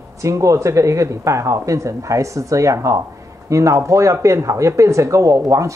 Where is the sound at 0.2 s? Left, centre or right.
Right.